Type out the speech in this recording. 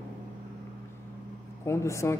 Condução.